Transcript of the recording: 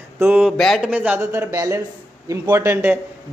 तो बैट में ज़्यादातर बैलेंस इम्पोर्टेंट है।